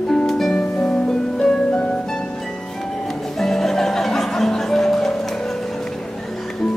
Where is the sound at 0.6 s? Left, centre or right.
Left.